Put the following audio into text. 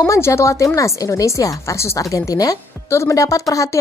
Pengumuman jadwal Timnas Indonesia versus Argentina turut mendapat perhatian.